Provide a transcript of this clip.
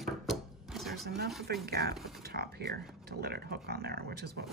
There's enough of a gap at the top here to let it hook on there, which is what